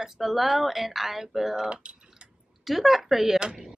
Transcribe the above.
Below and I will do that for you.